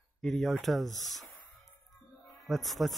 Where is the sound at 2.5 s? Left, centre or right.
Centre.